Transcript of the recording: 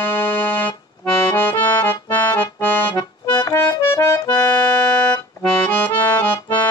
(no speech)